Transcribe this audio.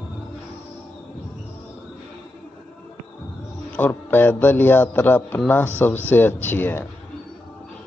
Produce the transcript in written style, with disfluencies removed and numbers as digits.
और पैदल यात्रा अपना सबसे अच्छी है।